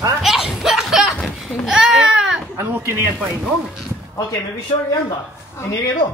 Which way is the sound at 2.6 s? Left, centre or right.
Right.